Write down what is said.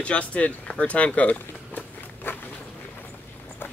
Adjusted her time code.